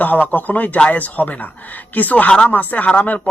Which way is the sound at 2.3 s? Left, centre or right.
Centre.